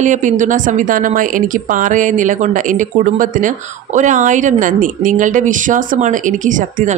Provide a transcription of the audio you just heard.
വലിയ പിന്തുണാ സംവിധാനമായി എനിക്ക് പാറയായി നിലകൊണ്ട എന്റെ കുടുംബത്തിന് ഒരായിരം നന്ദി. നിങ്ങളുടെ വിശ്വാസമാണ് എനിക്ക് ശക്തി.